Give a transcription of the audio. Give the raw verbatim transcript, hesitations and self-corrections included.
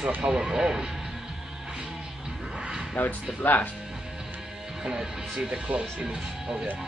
Power on. Now it's the blast. Can I see the close image? Oh yeah.